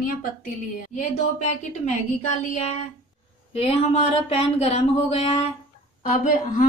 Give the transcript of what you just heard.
धनिया पत्ती ली है। ये 2 पैकेट मैगी का लिया है। ये हमारा पैन गरम हो गया है। अब हम।